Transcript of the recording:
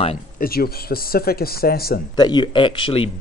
Is your specific assassin that you actually